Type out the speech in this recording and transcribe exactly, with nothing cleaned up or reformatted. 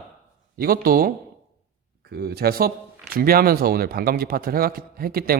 이것도 그 제가 수업 준비하면서 오늘 반감기 파트를 해갔기, 했기 때문에.